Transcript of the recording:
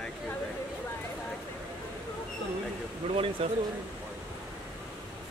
Thank you. Thank you. Good morning, sir.